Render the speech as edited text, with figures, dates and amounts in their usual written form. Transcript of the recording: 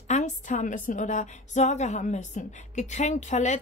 Angst haben müssen oder Sorge haben müssen, gekränkt, verletzt.